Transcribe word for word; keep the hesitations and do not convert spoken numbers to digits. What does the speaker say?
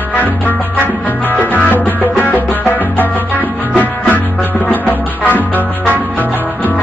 (no speech)